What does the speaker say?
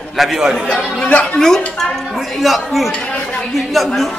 Love you all. We love you. We love you. We love you.